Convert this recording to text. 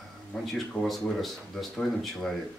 Мальчишка у вас вырос достойным человеком.